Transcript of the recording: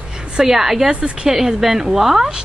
So yeah, I guess this kit has been washed.